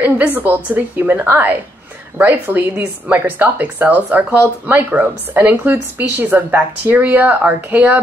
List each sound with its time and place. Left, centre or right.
0.0 s speech: right